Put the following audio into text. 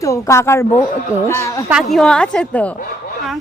কাকার বউ তো, কাকিমা আছে তো।